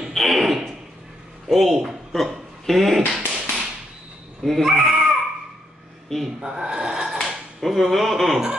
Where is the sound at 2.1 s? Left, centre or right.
Centre.